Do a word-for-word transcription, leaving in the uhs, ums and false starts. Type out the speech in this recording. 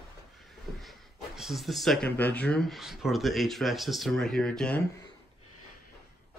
This is the second bedroom, part of the H V A C system right here again.